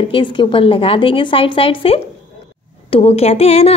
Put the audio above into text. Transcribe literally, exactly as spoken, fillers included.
करके इसके ऊपर लगा देंगे साइड साइड से। तो वो कहते हैं ना।